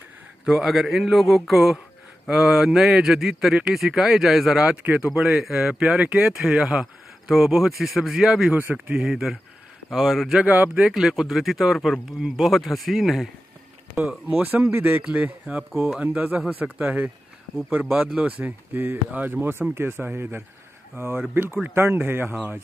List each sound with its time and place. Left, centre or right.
0.5 s speech: centre
5.1 s speech: centre
8.5 s speech: right
8.8 s speech: centre
10.4 s speech: centre
10.9 s speech: centre
13.9 s speech: right
15.4 s speech: centre
16.0 s speech: centre